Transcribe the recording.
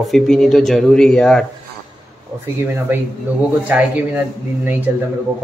Coffee पीनी तो ज़रूरी है यार, कॉफ़ी के बिना भाई लोगों को चाय के बिना दिन नहीं चलता, मेरे को।